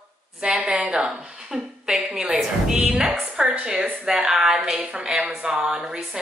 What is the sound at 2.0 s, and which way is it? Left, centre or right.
Speech, right.